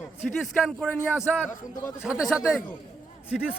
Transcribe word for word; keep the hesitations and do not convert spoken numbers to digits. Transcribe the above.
CT scan করে নিয়ে আসার সাথে সাথেই সিটি।